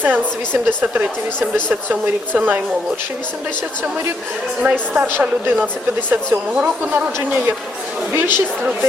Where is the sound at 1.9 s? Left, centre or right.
Centre.